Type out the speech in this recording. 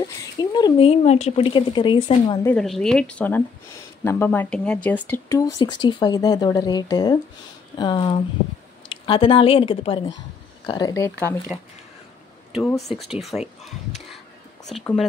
இன்னொரு main matter பிடிக்கிறதுக்கு reason வந்து இதோட ரேட் சொன்னால் நம்ப மாட்டீங்க. ஜஸ்ட்டு 265 தான் இதோட ரேட்டு. அதனாலே எனக்கு இது பாருங்கள், ரேட் காமிக்கிறேன், 265. குமரன்.